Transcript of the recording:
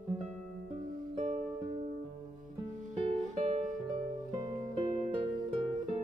(no speech)